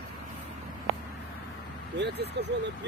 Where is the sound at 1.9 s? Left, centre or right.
Right.